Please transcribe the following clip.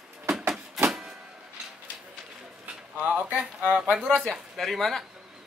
Oke, Panturas ya? Dari mana?